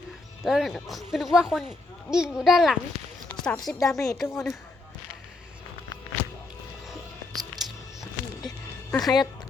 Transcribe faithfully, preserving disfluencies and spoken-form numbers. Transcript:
แล้วนึกว่าคนยิงอยู่ด้านหลัง สามสิบ damage ทุกคน อ่ะใครจะ